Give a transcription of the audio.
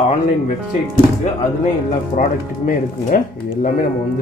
Online website இருக்குது, அதுலேயும் எல்லா ப்ராடக்ட்டுக்குமே இருக்குங்க. இது எல்லாமே நம்ம வந்து.